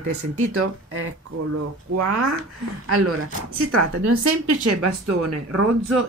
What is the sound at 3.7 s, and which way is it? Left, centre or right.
A woman's voice, right.